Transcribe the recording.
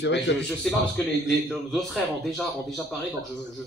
Je ne sais pas parce que les deux frères ont déjà parlé, donc je